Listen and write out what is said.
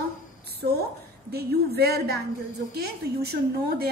So you wear bangles, okay? So you should know they.